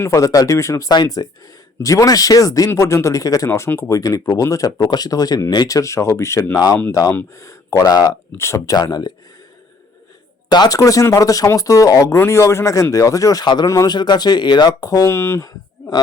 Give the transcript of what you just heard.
For the Cultivation of সায়েন্সে। জীবনের শেষ দিন পর্যন্ত লিখে গেছেন অসংখ্য বৈজ্ঞানিক প্রবন্ধ, যা প্রকাশিত হয়েছে নেচার সহ বিশ্বের নাম দাম করা সব জার্নালে। কাজ করেছেন ভারতের সমস্ত অগ্রণী গবেষণা কেন্দ্রে। অথচ সাধারণ মানুষের কাছে এরকম